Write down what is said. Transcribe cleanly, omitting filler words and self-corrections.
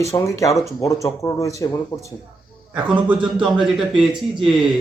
এই সঙ্গে কি আরো বড় চক্র রয়েছে মনে করছেন? এখনো পর্যন্ত আমরা যেটা পেয়েছি যে